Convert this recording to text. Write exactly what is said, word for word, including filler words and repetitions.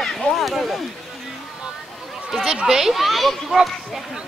Is dit B?